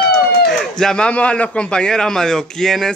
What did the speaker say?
Llamamos a los compañeros, Amadeo. ¿Quiénes?